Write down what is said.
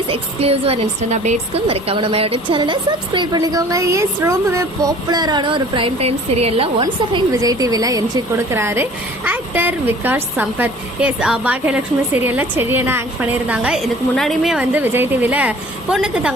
Exclusive and instant அப்டேட்ஸ்க்கு மறக்காம நம்ம YouTube சேனலை சப்ஸ்கிரைப் பண்ணிக்கோங்க. எஸ், ரொம்பவே பாப்புலரான ஒரு பிரைம் டைம் சீரியல்ல ஒன்ஸ் அகைன் விஜய் டிவியில் என்ட்ரி கொடுக்குறாரு ஆக்டர் விகாஷ் சம்பத். எஸ், பாக்கியலட்சுமி சீரியல்ல செழியனா ஆக்ட் பண்ணியிருந்தாங்க. இதுக்கு முன்னாடியுமே வந்து விஜய் டிவியில் பொண்ணுக்கு.